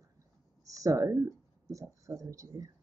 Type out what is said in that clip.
So, without further ado,